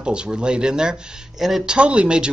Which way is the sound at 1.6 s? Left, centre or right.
Right.